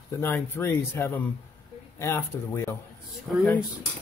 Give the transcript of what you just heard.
The 9.3s have them after the wheel. Screws. Okay.